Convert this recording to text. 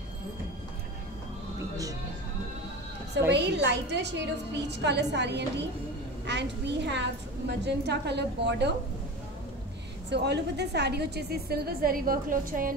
So very lighter shade of peach color saree అండి, and we have magenta color border. So all over the saree వచ్చేసి silver zari వర్క్లో వచ్చాయండి.